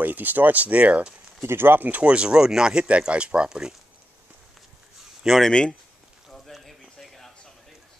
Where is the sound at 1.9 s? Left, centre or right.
Right.